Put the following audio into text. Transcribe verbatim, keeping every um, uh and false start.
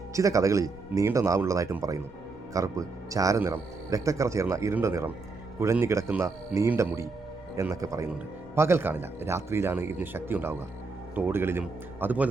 ചില കഥകളിൽ നീണ്ട നാവുള്ളതായിട്ടും പറയുന്നു. കറുപ്പ്, ചാരനിറം, രക്തക്കറ ചേർന്ന ഇരുണ്ട നിറം, കുഴഞ്ഞു കിടക്കുന്ന നീണ്ട മുടി എന്നൊക്കെ പറയുന്നുണ്ട്. പകൽ കാണില്ല, രാത്രിയിലാണ് ഇതിന് ശക്തി ഉണ്ടാവുക. തോടുകളിലും അതുപോലെ.